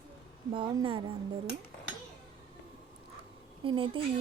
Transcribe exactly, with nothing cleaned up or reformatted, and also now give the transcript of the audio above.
బాగున్నారా అందరూ? నేనైతే.